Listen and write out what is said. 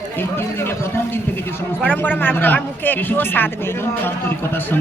এই 3 দিনে প্রথম দিন থেকে যে সমস্ত গরম গরম, আমার মুখে একটুও স্বাদ নেই। আন্তরিকতার সঙ্গে।